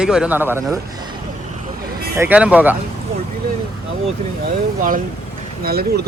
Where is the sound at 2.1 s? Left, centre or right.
Centre.